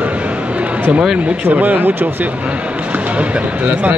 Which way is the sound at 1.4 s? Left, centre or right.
Right.